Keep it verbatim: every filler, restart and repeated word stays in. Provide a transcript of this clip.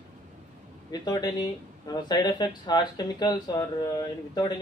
Without any uh, side effects, harsh chemicals, or uh, without any.